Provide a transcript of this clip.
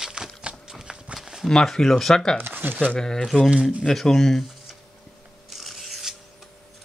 Más filo saca. O sea que es un.